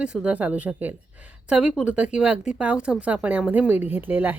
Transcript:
सुद्धा चालू शकेल. चवीपुरतं किंवा अगदी पाव चमचा आपण यामध्ये मीठ घेतलेलं आहे.